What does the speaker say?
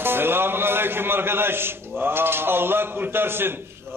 Selamun aleyküm arkadaş. Allah kurtarsın.